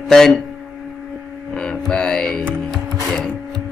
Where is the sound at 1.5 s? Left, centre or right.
Centre.